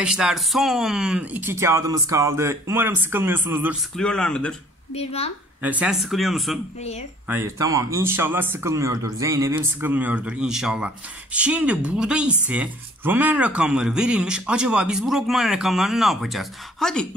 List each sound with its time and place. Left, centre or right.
0.0 s speech: centre
4.9 s a woman's voice: centre
5.6 s speech: centre